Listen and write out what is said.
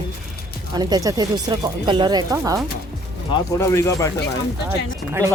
आणि त्याच्यात हे दुसरं कलर आहे का हा? हा थोडा वेगळा पॅटर्न आहे. आणि.